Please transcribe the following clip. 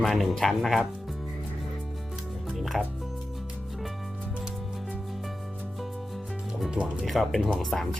มา1ชั้นนะครับ นี่นะครับ ตรงห่วงนี้ก็เป็นห่วง3